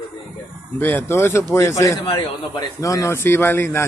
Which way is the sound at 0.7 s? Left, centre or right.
Left.